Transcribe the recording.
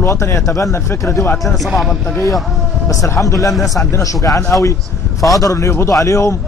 الوطني يتبنى الفكرة دي وبعت لنا 7 بلطجيه، بس الحمد لله الناس عندنا شجعان قوي فقدروا ان يقبضوا عليهم.